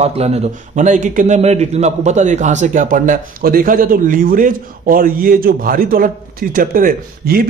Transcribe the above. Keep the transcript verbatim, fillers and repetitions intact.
लाने दो, वरना एक एक के अंदर मैंने डिटेल में आपको बता दिया कहाँ से क्या पढ़ना है। और देखा जाए तो लीवरेज और ये जो भारित वाला चैप्टर है ये।